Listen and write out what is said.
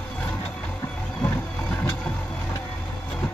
(no speech)